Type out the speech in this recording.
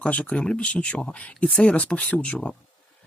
Каже Кремль, більш нічого. І це і розповсюджував.